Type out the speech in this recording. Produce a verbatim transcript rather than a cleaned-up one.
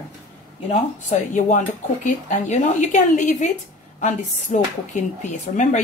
You know, so you want to cook it, and you know, you can leave it on the slow cooking pace. Remember,